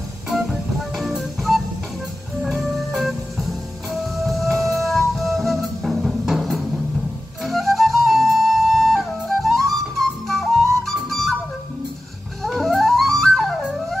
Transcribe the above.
(no speech)